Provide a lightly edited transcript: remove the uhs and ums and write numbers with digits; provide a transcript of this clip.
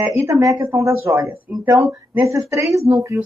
E também a questão das joias. Então, nesses três núcleos